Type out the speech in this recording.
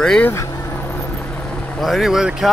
Brave. Anyway, the